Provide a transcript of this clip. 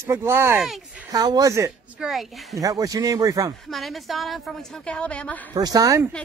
Facebook Live. Thanks. How was it? It's great. Yeah, what's your name? Where are you from? My name is Donna. I'm from Wetumpka, Alabama. First time?